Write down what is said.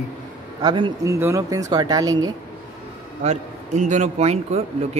अब हम इन दोनों पिन्स को हटा लेंगे और इन दोनों पॉइंट को लोकेट।